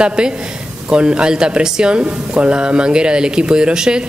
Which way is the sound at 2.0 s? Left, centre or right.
Right.